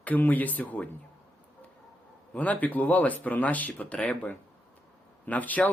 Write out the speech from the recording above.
Ким ми є сьогодні. Вона піклувалась про наші потреби, навчала.